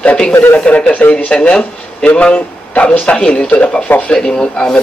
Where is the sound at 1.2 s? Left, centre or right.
Left.